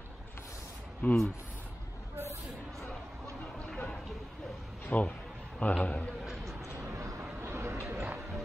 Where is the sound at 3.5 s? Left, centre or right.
Centre.